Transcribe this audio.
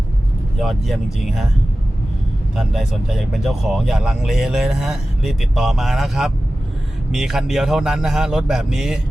ยอดเยี่ยมจริงๆฮะ ท่านใดสนใจอยากเป็นเจ้าของอย่าลังเลเลยนะฮะ รีบติดต่อมานะครับ มีคันเดียวเท่านั้นนะฮะ รถแบบนี้